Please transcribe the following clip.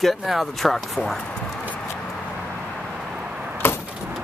Getting out of the truck for?